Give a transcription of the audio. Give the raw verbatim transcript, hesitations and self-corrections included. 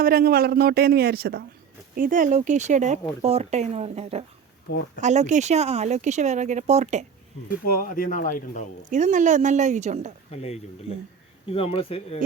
അവരങ്ങ് വളർന്നോട്ടെ എന്ന് വിചാരിച്ചതാണ്. ഇത് അലോക്കേഷ്യയുടെ പോർട്ടെ എന്ന് പറഞ്ഞൊരു പോർട്ട്. അലോക്കേഷ്യ, ആ അലോക്കേഷ്യ വേറെ പോർട്ടെ. ഇതിപ്പോ അധികം നാളായിട്ടുണ്ടാവുമോ? ഇത് നല്ല നല്ല ഏജുണ്ട്. നല്ല ഏജ് ഉണ്ടല്ലേ? ഇത് നമ്മൾ.